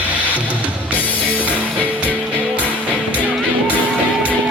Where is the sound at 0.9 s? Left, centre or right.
Left.